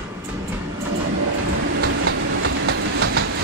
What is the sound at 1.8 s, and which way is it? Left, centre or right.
Train, right.